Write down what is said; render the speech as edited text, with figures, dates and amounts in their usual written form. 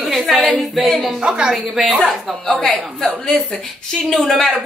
She's not letting me finish. Okay, so listen. She knew no matter